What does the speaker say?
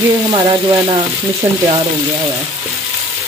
ये हमारा जो है ना मिशन तैयार हो गया हुआ है।